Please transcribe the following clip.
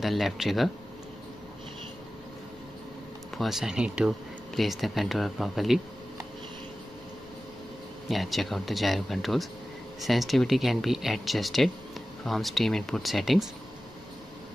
The left trigger. First I need to place the controller properly. Yeah, check out the gyro controls. Sensitivity can be adjusted from Steam input settings.